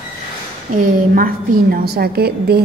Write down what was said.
Más fina, o sea que